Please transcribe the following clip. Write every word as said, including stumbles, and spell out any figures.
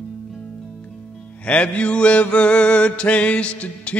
Have you ever tasted